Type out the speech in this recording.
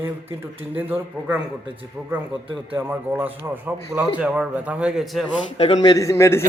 কিন্তু 3 দিন ধরে প্রোগ্রাম করতেছি, প্রোগ্রাম করতে করতে আমার গলা সহ সবগুলা হচ্ছে আমার ব্যথা হয়ে গেছে এবং এখন মেডিসিন।